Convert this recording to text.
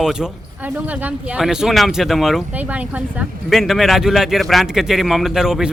આવો છો? આ ડુંગર ગામથી. અને શું નામ છે તમારું? તૈબાણી ખંસા. બેન, તમે રાજુલા અત્યારે પ્રાંત કચેરી મામલતદાર ઓફિસ.